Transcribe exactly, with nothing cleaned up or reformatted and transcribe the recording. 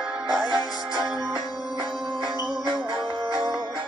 I used to rule the world.